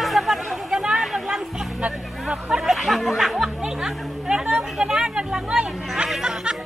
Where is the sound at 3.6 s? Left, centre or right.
Centre.